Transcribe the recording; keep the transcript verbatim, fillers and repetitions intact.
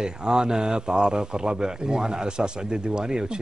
أنا طارق الربع، مو أنا على أساس عندي ديوانيه.